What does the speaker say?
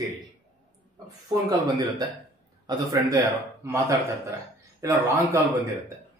Phone call ಬಂದಿರುತ್ತೆ, ಅದು friend ಯಾರೋ ಮಾತಾಡ್ತಾ ಇರ್ತಾರೆ, ಇಲ್ಲ ರಾಂಗ್ ಕಾಲ್ ಬಂದಿರುತ್ತೆ.